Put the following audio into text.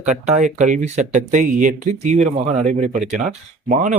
கட்டாய கல்வி சட்டத்தை இயற்றி தீவிரமாக நடைமுறைப்படுத்தினார். மாணவ.